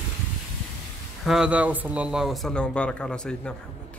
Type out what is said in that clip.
هذا وصلى الله وسلم وبارك على سيدنا محمد.